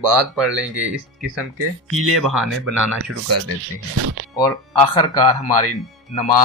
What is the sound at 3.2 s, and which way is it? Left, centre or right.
Speech, right.